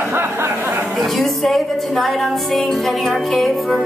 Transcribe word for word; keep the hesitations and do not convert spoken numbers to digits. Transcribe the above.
Did you say that tonight I'm seeing Penny Arcade for